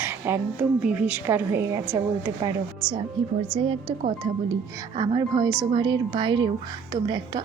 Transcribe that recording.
একদম বিভীষিকার হয়ে গেছে বলতে পারো। আচ্ছা, এই পর্যায়ে একটা কথা বলি, আমার ভয়েস ওভারের বাইরেও তোমরা একটা